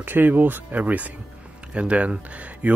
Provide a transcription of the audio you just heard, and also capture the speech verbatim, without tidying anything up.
Cables, everything. And then you